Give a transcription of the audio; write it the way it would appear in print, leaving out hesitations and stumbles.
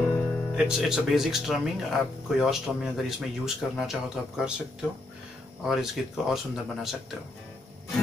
It's a basic strumming. आप कोई और स्ट्रमिंग अगर इसमें यूज़ करना चाहो तो आप कर सकते हो और इस गीत को और सुंदर बना सकते हो।